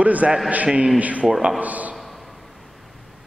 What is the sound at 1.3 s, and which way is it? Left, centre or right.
Speech, right.